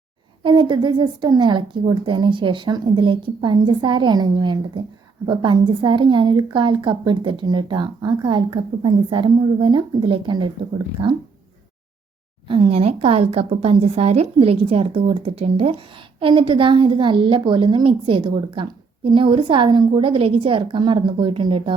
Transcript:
എന്നിട്ടിത് ജസ്റ്റ് ഒന്ന് ഇളക്കി കൊടുത്തതിന് ശേഷം ഇതിലേക്ക് പഞ്ചസാരയാണ് ഇനി വേണ്ടത്. അപ്പോൾ പഞ്ചസാര ഞാനൊരു 1/4 കപ്പ് എടുത്തിട്ടുണ്ട് കേട്ടോ. ആ 1/4 കപ്പ് പഞ്ചസാര മുഴുവനും ഇതിലേക്ക് ഇട്ട് കൊടുക്കാം. അങ്ങനെ 1/4 കപ്പ് പഞ്ചസാരയും ഇതിലേക്ക് ചേർത്ത് കൊടുത്തിട്ടുണ്ട്. എന്നിട്ട് ഇത് നല്ല പോലെ ഒന്ന് മിക്സ് ചെയ്ത് കൊടുക്കാം. പിന്നെ ഒരു സാധനം കൂടെ ഇതിലേക്ക് ചേർക്കാൻ മറന്നു പോയിട്ടുണ്ട് കേട്ടോ.